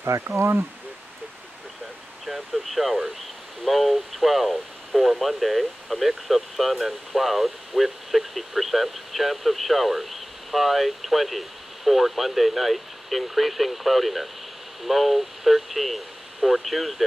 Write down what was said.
Back on. With 60% chance of showers. Low 12. For Monday, a mix of sun and cloud with 60% chance of showers. High 20. For Monday night, increasing cloudiness. Low 13. For Tuesday.